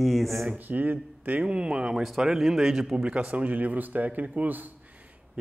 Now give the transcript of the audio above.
Né, que tem uma história linda aí de publicação de livros técnicos.